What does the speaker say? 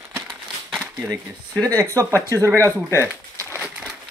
ये देखिए सिर्फ 125 रुपए का सूट है।